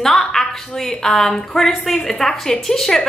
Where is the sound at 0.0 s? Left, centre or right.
Centre.